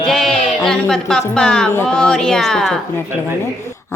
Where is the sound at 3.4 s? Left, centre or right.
Left.